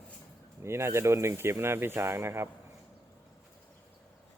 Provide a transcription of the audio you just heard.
นี่น่าจะโดนหนึ่งเข็มนะพี่ช้างนะครับ